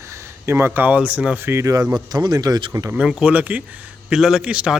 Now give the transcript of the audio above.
ఈ మాకు కావాల్సిన ఫీడ్ అది మొత్తం దీంట్లో తెచ్చుకుంటాం మేము. కోళ్ళకి పిల్లలకి.